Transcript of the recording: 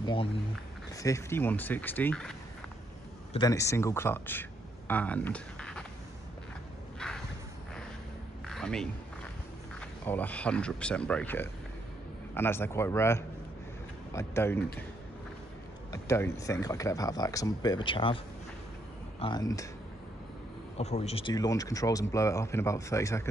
150, 160, but then it's single clutch, and I mean, I'll 100% break it. And as they're quite rare, I don't think I could ever have that because I'm a bit of a chav, and I'll probably just do launch controls and blow it up in about 30 seconds.